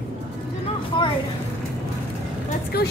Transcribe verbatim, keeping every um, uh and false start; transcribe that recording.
They're not hard. Let's go.